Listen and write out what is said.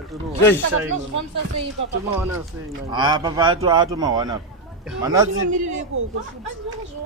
Saka tinozvifambisa sei papa? Tomaona sei manje? Ah, papa ato mawana apa. Manatsi. Tinomirire ikoko futi.